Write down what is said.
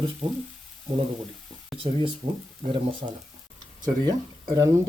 ഒരു സ്പൂൺ മുളക് പൊടി, ചെറിയ സ്പൂൺ ഗരം മസാല, ചെറിയ 2.